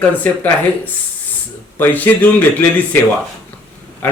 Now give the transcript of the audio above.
Concept आहे पैसे देऊन घेतलेली सेवा.